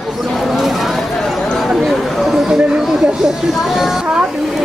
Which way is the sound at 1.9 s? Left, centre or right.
Centre.